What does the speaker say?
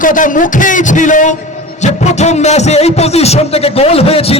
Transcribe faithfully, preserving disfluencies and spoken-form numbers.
কথা মুখেই ছিল যে প্রথম ম্যাচে এই পজিশন থেকে গোল হয়েছিল।